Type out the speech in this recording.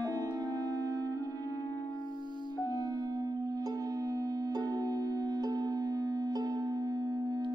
(no speech)